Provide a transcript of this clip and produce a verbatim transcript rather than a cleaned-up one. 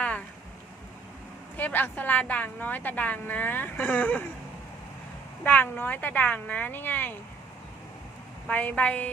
เทพอักษราด่างน้อยแต่ด่างนะ ด่างน้อยแต่ด่างนะนี่ไง ใบใบ